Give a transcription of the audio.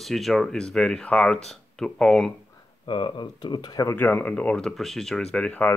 Procedure is very hard to own, to have a gun, or the procedure is very hard.